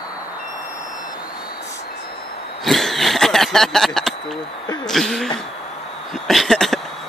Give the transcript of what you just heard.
Was soll ich jetzt tun?